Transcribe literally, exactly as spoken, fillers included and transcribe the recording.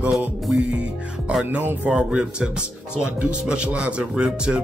We are known for our rib tips, so I do specialize in rib tips.